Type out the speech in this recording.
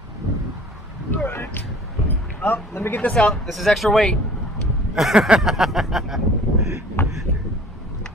All right. Oh, let me get this out. This is extra weight.